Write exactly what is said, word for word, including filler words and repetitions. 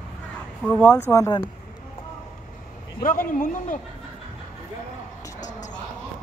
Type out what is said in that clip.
Four balls one run. Bro కొంచెం ముందుండు.